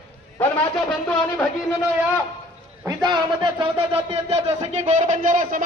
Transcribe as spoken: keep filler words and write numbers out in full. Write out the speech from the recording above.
पण माझ्या बंधू आणि भगिनींनो, या विधामध्ये चौदा जाती येत्या, जसं की गोरबंजारा समाज.